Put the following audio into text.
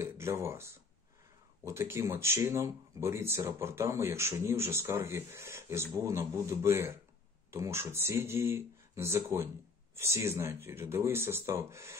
Для вас. Отаким от чином боріться рапортами, якщо ні, вже скарги СБУ, НАБУ, ДБР. Тому що ці дії незаконні. Всі знають, рядовий состав.